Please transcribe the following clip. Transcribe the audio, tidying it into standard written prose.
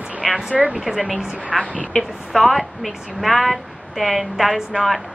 The answer because it makes you happy. If a thought makes you mad, then that is not